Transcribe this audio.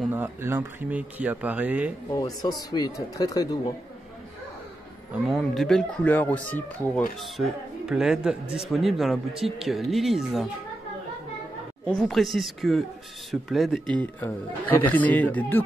On a l'imprimé qui apparaît. Oh, so sweet, très très doux, hein. Vraiment des belles couleurs aussi pour ce plaid disponible dans la boutique Lilies. On vous précise que ce plaid est imprimé des deux